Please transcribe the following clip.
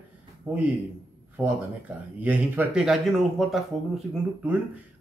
Foi foda, né, cara? E a gente vai pegar de novo o Botafogo no segundo turno.